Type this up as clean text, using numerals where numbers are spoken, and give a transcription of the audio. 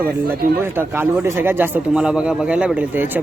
भरलेला आहे. तुम्ही बघू शकता, कालवडी सगळ्यात जास्त तुम्हाला बघायला भेटेल त्याच्या.